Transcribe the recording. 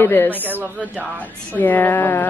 It is. Like, I love the dots. Like, Yeah.